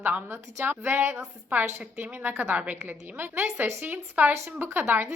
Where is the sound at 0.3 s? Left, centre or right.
Right.